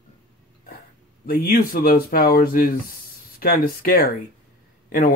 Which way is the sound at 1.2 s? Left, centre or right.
Left.